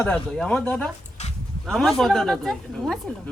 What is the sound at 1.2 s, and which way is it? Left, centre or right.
Sheep, left.